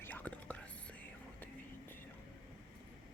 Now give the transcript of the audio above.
Як тут красиво, дивіться.